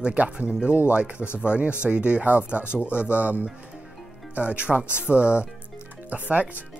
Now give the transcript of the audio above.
The gap in the middle like the Savonius, so you do have that sort of transfer effect.